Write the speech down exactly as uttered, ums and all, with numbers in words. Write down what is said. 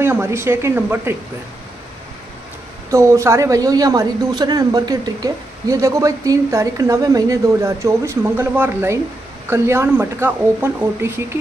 हमारी second number trick पे। तो सारे भाइयों ये हमारी दूसरे नंबर की ट्रिक है। ये देखो भाई तीन तारीख नवे महीने दो हज़ार चौबीस मंगलवार लाइन कल्याण मटका open O T C की।